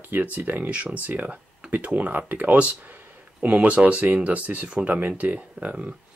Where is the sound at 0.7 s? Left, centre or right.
Right.